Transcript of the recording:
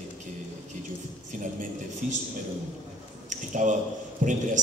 Que yo finalmente fiz, pero estaba por entre.